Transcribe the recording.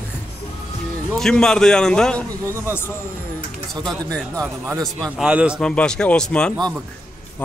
Kim vardı yanında? O zaman Soda demeyeyim de adım Ali Osman. Ali Osman başka? Osman. Mamık.